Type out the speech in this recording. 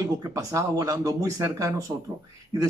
Algo que pasaba volando muy cerca de nosotros y